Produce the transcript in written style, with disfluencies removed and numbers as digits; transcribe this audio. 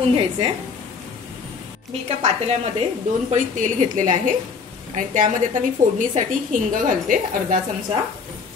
घ्यायचं आहे. मी एका पातेल्यामध्ये 2 पळी तेल घेतलेलं आहे आणि त्यामध्ये आता मी फोडणीसाठी हिंग घालते अर्धा चमचा.